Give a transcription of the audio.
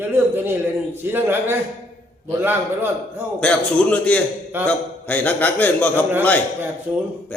อย่าลืมตัวนี้เล่นสีหนักๆนะบนล่างไปรอดเข้า 80เนาะติครับให้หนักๆเลยเห็นบ่ครับผู้ไล่ 80